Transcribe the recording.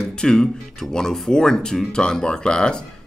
2 to 104 and 2 time bar class.